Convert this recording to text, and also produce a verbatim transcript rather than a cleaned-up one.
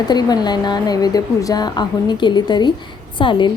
तरी बनलाय ना नैवेद्य, पूजा आहोंनी केली तरी चालेल.